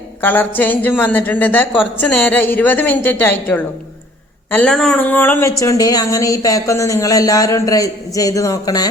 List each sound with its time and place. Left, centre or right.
0.2 s speech: centre